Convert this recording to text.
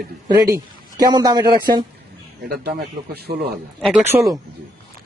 Ready. কেমন দাম এটা রাখছেন? এটার দাম 1,16,000। 1,16,000। জি।